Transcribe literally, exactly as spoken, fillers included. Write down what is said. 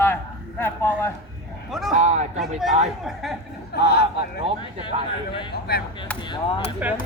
แม่ปอไป ถ้าเจ้าไม่ตาย ข้าก็พร้อมที่จะตายเอง